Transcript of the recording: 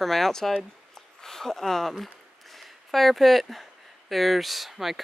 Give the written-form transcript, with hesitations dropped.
For my outside fire pit, there's my